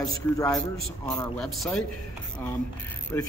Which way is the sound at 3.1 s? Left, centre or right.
Centre.